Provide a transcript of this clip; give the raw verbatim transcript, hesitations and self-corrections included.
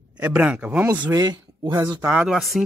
É branca. Vamos ver o resultado assim.